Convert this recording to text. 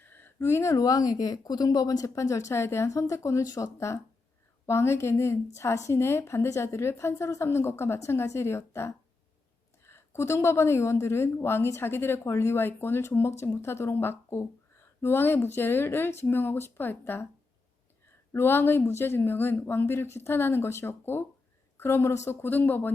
루이는 로앙에게 고등법원 재판 절차에 대한 선택권을 주었다. 왕에게는 자신의 반대자들을 판사로 삼는 것과 마찬가지 일이었다. 고등법원의 의원들은 왕이 자기들의 권리와 이권을 좀먹지 못하도록 막고 로앙의 무죄를 증명하고 싶어했다. 로앙의 무죄 증명은 왕비를 규탄하는 것이었고 그럼으로써 고등법원이